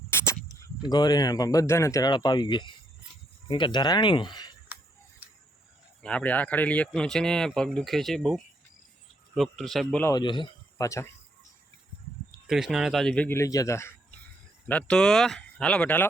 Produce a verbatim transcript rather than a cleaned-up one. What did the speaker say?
ગૌરીને પણ બધાને અત્યારે હડપ આવી ગઈ, કેમ કે ધરાણી. આપણે આ ખડેલી એકનું છે ને પગ દુખે છે બહુ, ડૉક્ટર સાહેબ બોલાવવા જોશે પાછા. કૃષ્ણને તો આજે ભેગી લઈ ગયા હતા. રતો, હાલો બેટા, હાલો.